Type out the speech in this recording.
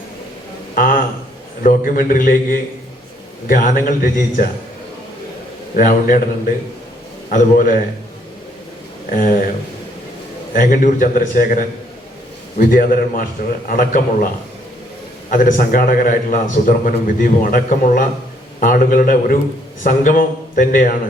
ആ ഡോക്യുമെന്ററിയിലേക്ക് ഗാനങ്ങൾ രചയിച്ച രാവുണ്ണിയേട്ടനുണ്ട്. അതുപോലെ ഏങ്ങണ്ടിയൂർ ചന്ദ്രശേഖരൻ, വിദ്യാധരൻ മാസ്റ്റർ അടക്കമുള്ള അതിന്റെ സംഘാടകരായിട്ടുള്ള സുധർമ്മനും വിദീപും അടക്കമുള്ള ആളുകളുടെ ഒരു സംഗമം തന്നെയാണ്.